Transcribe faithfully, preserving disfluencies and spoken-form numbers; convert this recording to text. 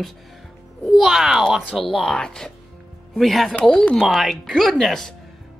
Wow, that's a lot. We have, oh my goodness.